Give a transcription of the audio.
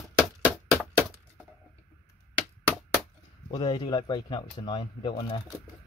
Although they do like breaking up, which is annoying. You don't want to.